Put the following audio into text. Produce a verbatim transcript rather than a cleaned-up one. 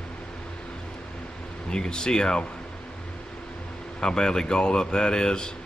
And you can see how, how badly galled up that is.